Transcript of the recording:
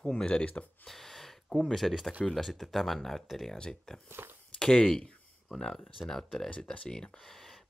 Kummisedistä. Kummisedistä kyllä sitten tämän näyttelijän sitten. Kay se näyttelee sitä siinä.